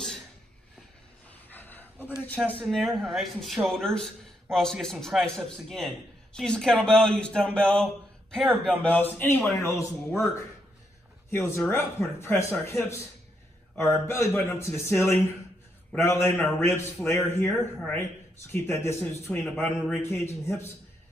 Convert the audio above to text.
A little bit of chest in there, all right, some shoulders. We'll also get some triceps again. So use a kettlebell, use dumbbell, pair of dumbbells, any one of those will work. Heels are up, we're gonna press our hips, our belly button up to the ceiling without letting our ribs flare here, all right? So keep that distance between the bottom of the rib cage and hips.